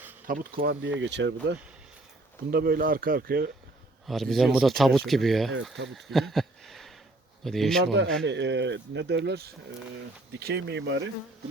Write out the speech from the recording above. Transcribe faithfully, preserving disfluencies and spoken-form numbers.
Tabut kovan diye geçer bu da. Bunda böyle arka arkaya Harbiden bu da tabut gibi ya. Evet, tabut gibi. Bu da değişik olmuş. Bunlar da hani e, ne derler? E, dikey mimari.